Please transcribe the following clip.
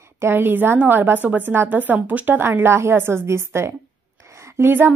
त्यामुळे लिझानं अरबाजसोबतचं नातं संपुष्टात आणलं आहे असंच दिसतंय. लिझा.